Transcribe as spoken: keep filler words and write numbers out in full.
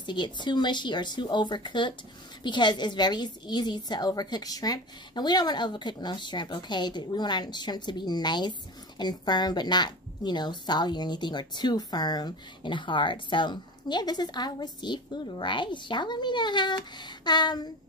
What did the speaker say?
To get too mushy or too overcooked, because it's very easy to overcook shrimp, and we don't want to overcook no shrimp, okay? We want our shrimp to be nice and firm, but not, you know, soggy or anything, or too firm and hard. So yeah, this is our seafood rice. Y'all let me know how um